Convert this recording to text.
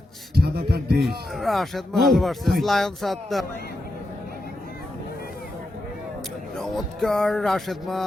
সাদা তার দেশ। রাশেদ মাল ভার্সেস লায়ন সাত্তার। চমৎকার রাশেদ মাল।